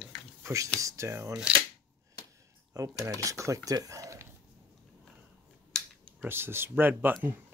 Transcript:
Push this down. Oh, and I just clicked it. Press this red button.